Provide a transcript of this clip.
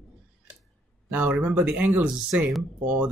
Now remember, the angle is the same for